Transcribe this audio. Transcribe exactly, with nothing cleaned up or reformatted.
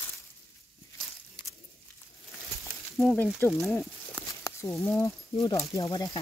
หมู่เป็นจุ่มมัน สู่หมู่อยู่ดอกเดียวบ่ได้ค่ะ